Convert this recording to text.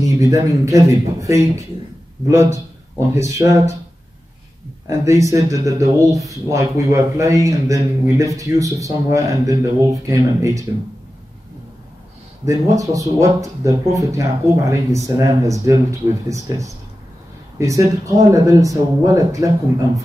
بدم كذب, fake blood on his shirt. And they said that the wolf, like we were playing and then we left Yusuf somewhere and then the wolf came and ate him. Then what the Prophet Yaqub alayhi salam has dealt with his test. He said, قَالَ بَلْ سَوَّلَتْ لَكُمْ.